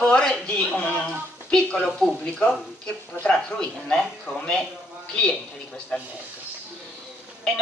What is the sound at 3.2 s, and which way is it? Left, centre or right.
A man's voice, centre.